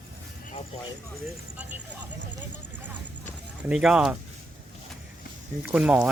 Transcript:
อันนี้ก็ คุณหมอ